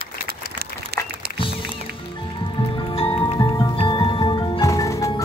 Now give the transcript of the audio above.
(no speech)